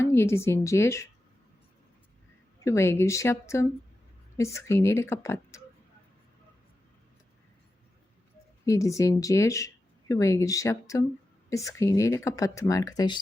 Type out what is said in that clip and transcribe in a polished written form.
7 zincir, yuvaya giriş yaptım ve sık iğne ile kapattım. 7 zincir, yuvaya giriş yaptım ve sık iğne ile kapattım arkadaşlar.